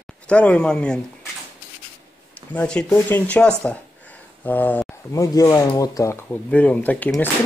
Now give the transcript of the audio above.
Второй момент. Значит, очень часто мы делаем вот так. Вот берем такими.